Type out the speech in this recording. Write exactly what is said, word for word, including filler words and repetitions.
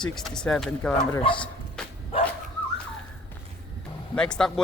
Sixty-seven kilometers. Next takbo.